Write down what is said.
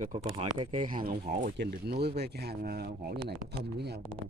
Cô hỏi cái hang ông hổ ở trên đỉnh núi với cái hang ông hổ như này có thông với nhau không?